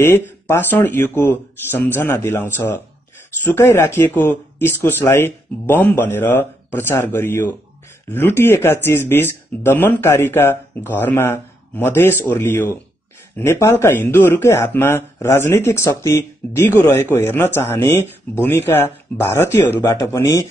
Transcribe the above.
पाषाण युगको सम्झना दिलाउँछ। सुकाई राखिएको इस्कुसलाई बम भनेर प्रचार गरियो। लुटिएका चीजबीज दमनकारीका घरमा मधेस ओर्लियो। नेपालका हिन्दूहरूकै हातमा राजनैतिक शक्ति दिगो रहेको हेर्न चाहने भूमिका भारतीयहरूबाट पनि।